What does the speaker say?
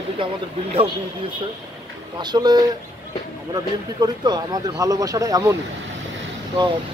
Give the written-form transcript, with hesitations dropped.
এদিকে আমাদের বিলটাও দিয়ে দিয়েছে। তো আসলে আমরা বিএনপি করি, তো আমাদের ভালোবাসাটা এমনই। তো।